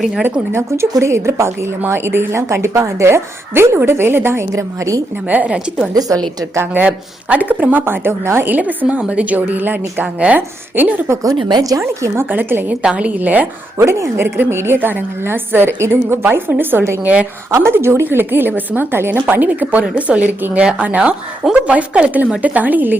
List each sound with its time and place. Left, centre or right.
0.5 s a woman's voice: right
2.3 s a woman's voice: right
5.3 s a woman's voice: right
5.9 s a woman's voice: right
6.8 s a woman's voice: right
8.5 s a woman's voice: right
11.2 s a woman's voice: right
11.8 s a woman's voice: right
12.3 s a woman's voice: right
12.8 s a woman's voice: centre
13.7 s a woman's voice: right
17.0 s a woman's voice: right
17.5 s a woman's voice: right